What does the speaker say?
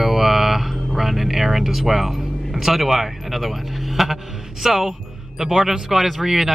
Go run an errand as well. And so do I, another one. So, the Boredom Squad is reunited.